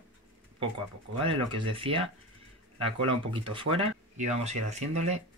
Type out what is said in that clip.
Poco a poco, ¿vale? Lo que os decía, la cola un poquito fuera y vamos a ir haciéndole.